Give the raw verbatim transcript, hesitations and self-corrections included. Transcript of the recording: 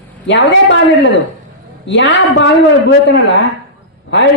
ಯಾವುದೇ ಬಾವಿ ಇರ್ಲದು, ಯಾವ ಬಾವಿ ಒಳಗೆ ಬೀಳ್ತಾನಲ್ಲ. ಹೊಳ್ಳಿ.